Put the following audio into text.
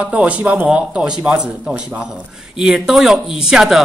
都有细胞膜，都有细胞质，都有细胞核，也都有以下的。